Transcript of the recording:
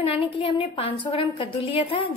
बनाने के लिए हमने 500 ग्राम कद्दू लिया था।